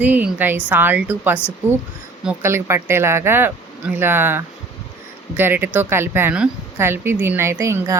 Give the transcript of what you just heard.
ఇంకా ఈ సాల్ట్, పసుపు ముక్కలకి పట్టేలాగా ఇలా గరిటెతో కలిపాను. కలిపి దీన్ని అయితే ఇంకా.